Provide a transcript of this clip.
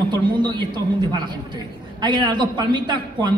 Todo el mundo y esto es un desbarajuste. Hay que dar dos palmitas cuando.